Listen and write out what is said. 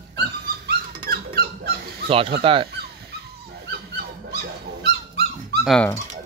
สอดเข้าใต้